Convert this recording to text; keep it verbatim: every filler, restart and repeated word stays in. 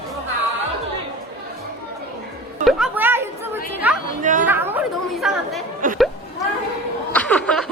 아, 뭐야, 유튜브 찍어? 나 앞머리 너무 이상한데?